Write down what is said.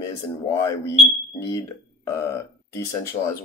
Is and why we need a decentralized